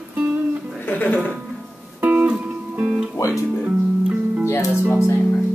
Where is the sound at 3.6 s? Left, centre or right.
Centre.